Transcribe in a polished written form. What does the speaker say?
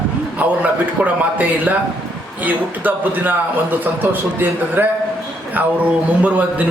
ಅವ್ರನ್ನ ಬಿಟ್ಕೊಡೋ ಮಾತೇ ಇಲ್ಲ. ಈ ಹುಟ್ಟುಹಬ್ಬದ ದಿನ ಒಂದು ಸಂತೋಷ ಸುದ್ದಿ ಅಂತಂದರೆ, ಅವರು ಮುಂಬರುವ ದಿನ.